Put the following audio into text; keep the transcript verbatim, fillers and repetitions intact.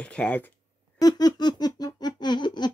Dickhead.